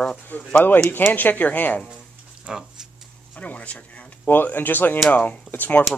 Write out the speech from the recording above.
By the way, he can check your hand. Oh. I don't want to check your hand. Well, and just letting you know, it's more for.